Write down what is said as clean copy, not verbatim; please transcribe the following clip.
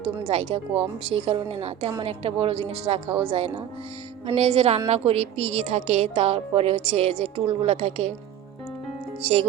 একদম জায়গা কম, সেই কারণে না তেমন একটা বড় জিনিস রাখাও যায় না। মানে যে রান্না করি পিঁড়ি থাকে, তারপরে হচ্ছে যে টুলগুলো থাকে সেগুলো।